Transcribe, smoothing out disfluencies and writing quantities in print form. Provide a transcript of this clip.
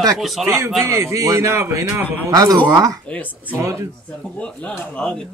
في انابه موجود. هذا هو، ها؟ اي موجود. لا لحظة، هذه.